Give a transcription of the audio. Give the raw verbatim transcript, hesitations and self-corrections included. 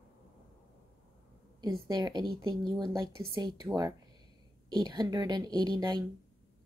Is there anything you would like to say to our eight hundred eighty-nine?